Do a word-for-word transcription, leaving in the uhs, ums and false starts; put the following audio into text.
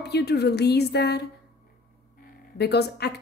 You to release that, because